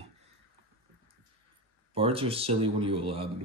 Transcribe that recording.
Bards are silly when you allow them.